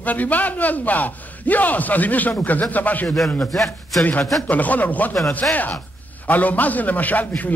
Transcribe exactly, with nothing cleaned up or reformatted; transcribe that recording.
אומר לי, מה, נו, אז מה? יוס, אז אם יש לנו כזה צבא שיודע לנצח, צריך לתת לו לכל הרוחות לנצח. הלוא מה זה למשל בשביל...